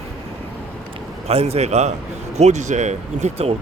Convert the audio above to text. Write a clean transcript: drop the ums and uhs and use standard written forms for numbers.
관세가 곧 이제 임팩트가 올.